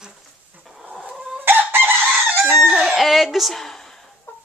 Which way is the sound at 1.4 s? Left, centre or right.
Right.